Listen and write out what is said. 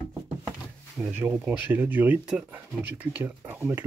J'ai rebranché la durite, donc j'ai plus qu'à remettre